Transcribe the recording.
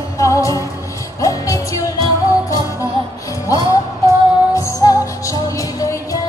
後，不必跳樓割脈或報仇，錯與對一。